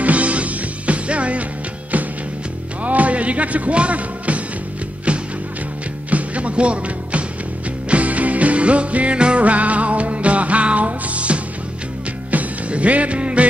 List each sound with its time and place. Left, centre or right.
0.0 s music: right
2.8 s music: right